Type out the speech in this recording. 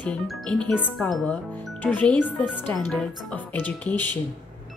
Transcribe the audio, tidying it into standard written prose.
In his power to raise the standards of education.